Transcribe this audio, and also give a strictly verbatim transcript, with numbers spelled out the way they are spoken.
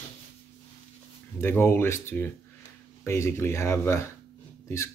The goal is to basically have uh, this.